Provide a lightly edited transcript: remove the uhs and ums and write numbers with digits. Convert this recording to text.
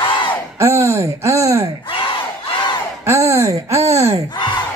Ay, ay. Ay, ay.